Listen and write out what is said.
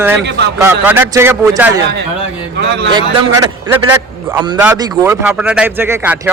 એમ કડક છે કે પોચા છે? એકદમ કડક. એટલે પેલા અમદાવાદી ગોળ ફાફડા ટાઈપ છે કે કાઠિયાવાડી?